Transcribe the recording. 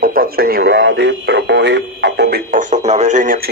Opatřením vlády pro pohyb a pobyt osob na veřejně.